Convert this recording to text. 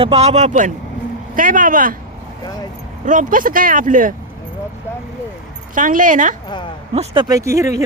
बाबा पण काय बाबा, रोप कसं काय आपलं? चांगलं आहे ना? मस्तपैकी हिरवी.